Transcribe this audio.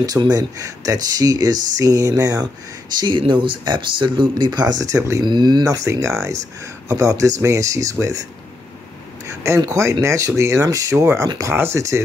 Gentleman that she is seeing now. She knows absolutely positively nothing, guys, about this man she's with. And quite naturally, and I'm sure, I'm positive.